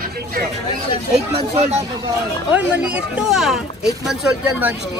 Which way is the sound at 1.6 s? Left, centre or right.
Right.